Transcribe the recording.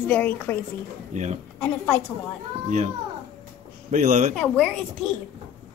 Very crazy. Yeah. And it fights a lot. Yeah. But you love it. Okay, where is P?